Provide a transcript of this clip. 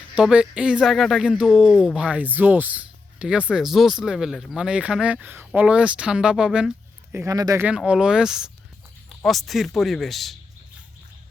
তবে এই জায়গাটা কিন্তু ও ভাই জোস, ঠিক আছে, জোস লেভেলের। মানে এখানে অলওয়েজ ঠান্ডা পাবেন। এখানে দেখেন অলওয়েজ অস্থির পরিবেশ।